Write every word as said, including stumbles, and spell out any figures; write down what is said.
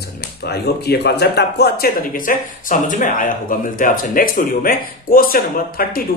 में। तो I hope कि ये कॉन्सेप्ट आपको अच्छे तरीके से समझ में आया होगा। मिलते हैं आपसे नेक्स्ट वीडियो में question number thirty two.